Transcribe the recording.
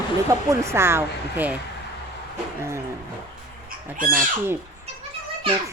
หรือข้าวปุ้นซาวโอเค เราจะมาที่ แม่